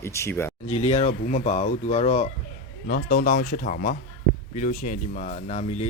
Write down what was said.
Ichiban ကြီးလေးကတော့ဘူးမပါဘူး။သူကတော့နော်38,000ပါ။ပြီးလို့ရှိရင်ဒီမှာနာမီလေး။